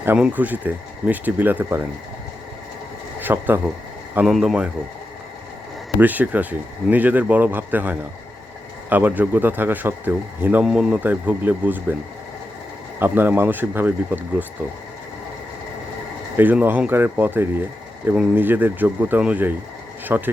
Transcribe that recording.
এমন খুশিতে মিষ্টি বিলাতে পারেন। সপ্তাহ আনন্দময় হোক। বৃশ্চিক রাশি, নিজেদের বড় ভাবতে হয় না, আবার যোগ্যতা থাকা সত্ত্বেও হীনম্মন্যতায় ভুগলে বুঝবেন আপনারা মানসিকভাবে বিপদগ্রস্ত। এই জন্য অহংকারের পথ এড়িয়ে এবং নিজেদের যোগ্যতা অনুযায়ী সঠিক।